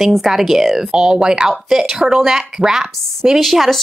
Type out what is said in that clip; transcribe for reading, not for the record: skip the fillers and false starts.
Things gotta give. All white outfit, turtleneck, wraps. Maybe she had a